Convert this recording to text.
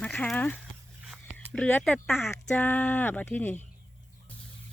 นะคะ เหลือแต่ตากจ้าบัดที่นี่